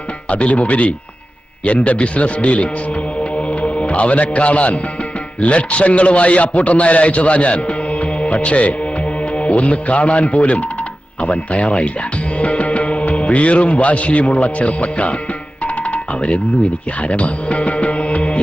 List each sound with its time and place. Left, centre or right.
0.3 s a man's voice: left
3.3 s music: left
5.4 s a man's voice: left
15.6 s music: left